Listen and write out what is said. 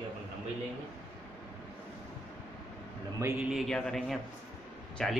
अपन लंबाई लेंगे। लंबाई के लिए क्या करेंगे, 40।